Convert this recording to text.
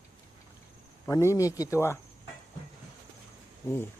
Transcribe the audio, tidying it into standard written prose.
วันนี้มีกี่ตัว นี่